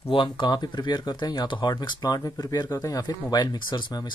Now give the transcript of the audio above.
वो हम कहाँ पे प्रिपेयर करते हैं, या तो hard mix plant में प्रिपेयर करते हैं या फिर मोबाइल मिक्सर्स में हम।